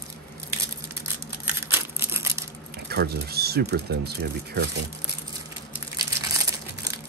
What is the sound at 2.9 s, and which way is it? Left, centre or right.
Speech, right.